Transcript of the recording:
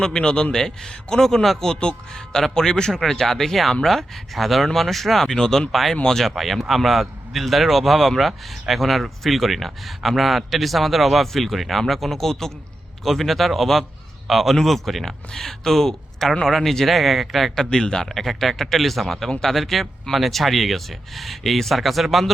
বিনোদন দেয়, কোনো কোনো কৌতুক তারা পরিবেশন করে, যা দেখে আমরা সাধারণ মানুষরা বিনোদন পাই, মজা পাই। আমরা দিলদারের অভাব আমরা এখন আর ফিল করি না, আমরা টেলিসামাদের অভাব ফিল করি না, আমরা কোনো কৌতুক অভিনেতার অভাব অনুভব করি না। তো কারণ ওরা নিজেরা এক একটা একটা দিলদার, এক একটা একটা টেলিসামাদ, এবং তাদেরকে মানে ছাড়িয়ে গেছে এই সার্কাসের বান্দর।